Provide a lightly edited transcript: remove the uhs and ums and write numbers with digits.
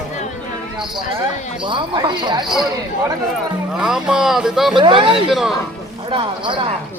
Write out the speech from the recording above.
ஆமா, அதுதான் நம்ம தண்ணி நிக்கணும். வாடா வாடா.